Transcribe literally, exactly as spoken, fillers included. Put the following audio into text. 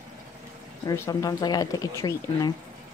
Or sometimes I gotta take a treat in there.